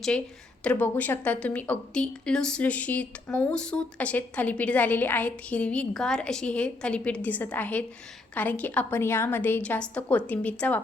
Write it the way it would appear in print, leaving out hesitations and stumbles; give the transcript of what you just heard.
तर बघू शकता तुम्ही, अगदी लुसलुशीत मऊसूत असे थालीपीठ झालेले आहेत. हिरवीगार अशी हे थालीपीठ दिसत आहेत, कारण की आपण यामध्ये जास्त कोथिंबीरचा वापर.